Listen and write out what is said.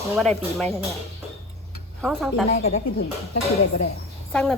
หนูว่าได้ปีใหม่แท้ๆเฮาสั่งตัด ปีใหม่ก็จักสิถึงจักสิได้บ่ได้ สั่งตั้ง